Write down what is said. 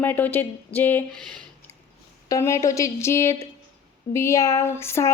टोमॅटोचे जे बिया, साल.